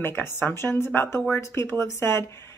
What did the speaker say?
Make assumptions about the words people have said.